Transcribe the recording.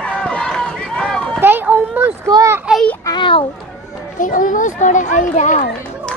They almost got an 8 out. They almost got an 8 out.